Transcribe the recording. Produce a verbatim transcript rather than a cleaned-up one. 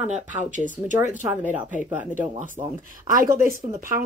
Pouches. Majority of the time they're made out of paper and they don't last long. I got this from the pound.